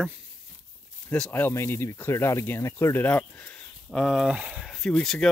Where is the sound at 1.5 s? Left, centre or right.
Left.